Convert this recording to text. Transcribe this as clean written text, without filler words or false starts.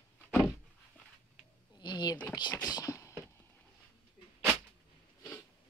ये देखिए जी।